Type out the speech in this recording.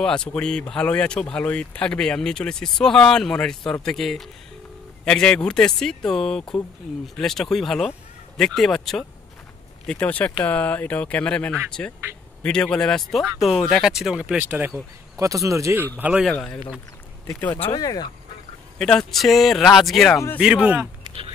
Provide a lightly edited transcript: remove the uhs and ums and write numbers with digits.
আশা করি ভালোই আছো, ভালোই থাকবে। আমি নিয়ে চলে এসেছি সোহান মনোহারির তরফ থেকে এক জায়গায় ঘুরতে এসেছি। তো খুব প্লেসটা খুবই ভালো, দেখতেই পাচ্ছ একটা, এটাও ক্যামেরাম্যান হচ্ছে, ভিডিও কলে ব্যস্ত। তো দেখাচ্ছি তোমাকে প্লেসটা, দেখো কত সুন্দর, জি ভালো জায়গা একদম, দেখতে পাচ্ছ। এটা হচ্ছে রাজগ্রাম, বীরভূম।